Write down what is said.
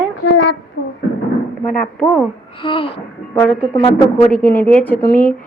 আমার আপু। তোমার আপু? হ্যাঁ। বলো তো, তোমার তো ঘড়ি কিনে দিয়েছে, তুমি।